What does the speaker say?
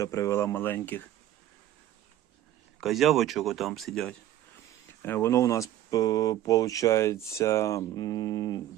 Привела маленьких козявочок, отам сидять. Воно у нас виходить.